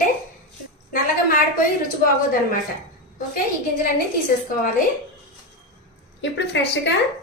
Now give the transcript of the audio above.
నల్లగా మాడిపోయి రుచి బాగోదు అనమాట. ఓకే, ఈ గింజలన్నీ తీసేసుకోవాలి. ఇప్పుడు ఫ్రెష్గా